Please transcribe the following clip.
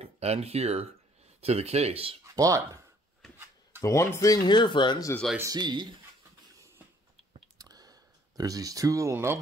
and here to the case. But the one thing here, friends, is I see there's these two little nubs.